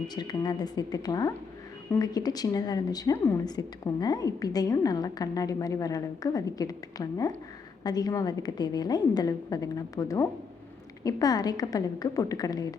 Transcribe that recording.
வச்சுருக்கேங்க, அதை சேர்த்துக்கலாம். உங்கள்கிட்ட சின்னதாக இருந்துச்சுன்னா 3 சேர்த்துக்கோங்க. இப்போ இதையும் நல்லா கண்ணாடி மாதிரி வர அளவுக்கு வதக்கி எடுத்துக்கலாங்க. அதிகமாக வதக்க தேவையில்லை, இந்த அளவுக்கு வதங்கினா போதும். இப்போ அரை கப் அளவுக்கு பொட்டுக்கடலை எடுத்து.